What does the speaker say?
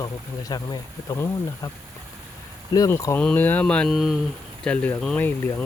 2เป็นกระชังแม่ตรงนู้นนะครับ เรื่องของเนื้อมันจะเหลืองไม่เหลือง